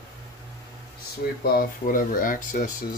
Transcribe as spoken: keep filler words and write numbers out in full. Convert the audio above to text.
Sweep off whatever excess is.